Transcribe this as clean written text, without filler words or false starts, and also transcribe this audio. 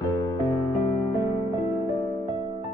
(no speech)